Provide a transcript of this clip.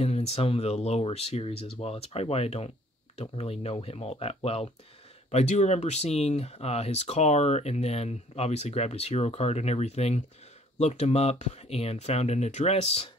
In some of the lower series as well. It's probably why I don't really know him all that well. But I do remember seeing his car, and then obviously grabbed his hero card and everything, looked him up and found an address.